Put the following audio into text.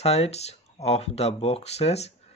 Sides of the boxes.